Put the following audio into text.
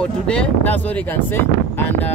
For today, that's what we can say. And.